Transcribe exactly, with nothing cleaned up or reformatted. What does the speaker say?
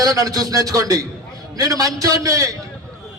నన్ను చూసి నేర్చుకోండి. నేను మంచోడిని.